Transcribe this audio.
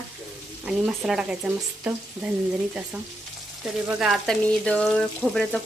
आणि मसाला टाकायचा मस्त झणझणीत असा. तर हे बघा, आता मी इथं खोबऱ्याचा.